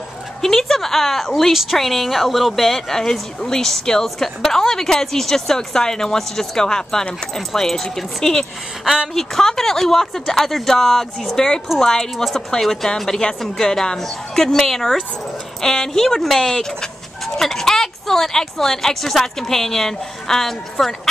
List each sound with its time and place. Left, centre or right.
0.4 s speech: centre
8.8 s speech: centre
9.1 s speech: centre